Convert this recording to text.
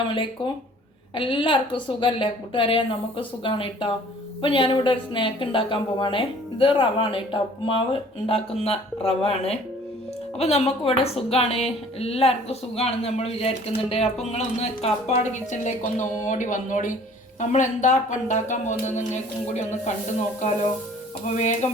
അസ്സലാമലൈക്കും. എല്ലാവർക്കും സുഖമല്ലേ കൂട്ടുകാരെ? നമുക്ക് സുഖമാണ് കേട്ടോ. അപ്പോൾ ഞാനിവിടെ ഒരു സ്നാക്ക് ഉണ്ടാക്കാൻ പോവാണേ. ഇത് റവ ആണ് കേട്ടോ, ഉപ്പുമാവ് ഉണ്ടാക്കുന്ന റവ ആണ്. അപ്പോൾ നമുക്കിവിടെ സുഖമാണ്, എല്ലാവർക്കും സുഖമാണെന്ന് നമ്മൾ വിചാരിക്കുന്നുണ്ട്. അപ്പോൾ നിങ്ങളൊന്ന് കാപ്പാട് കിച്ചണിലേക്കൊന്ന് ഓടി വന്നോളി. നമ്മളെന്താ ഇപ്പം ഉണ്ടാക്കാൻ പോകുന്നത് നിങ്ങൾക്കും കൂടി ഒന്ന് കണ്ടു നോക്കാലോ. അപ്പോൾ വേഗം.